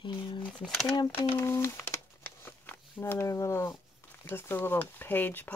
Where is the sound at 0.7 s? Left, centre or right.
Centre.